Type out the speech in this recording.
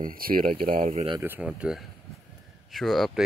See what I get out of it. I just want to show an update.